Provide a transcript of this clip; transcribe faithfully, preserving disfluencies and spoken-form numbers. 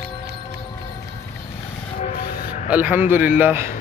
अल्हम्दुलिल्लाह।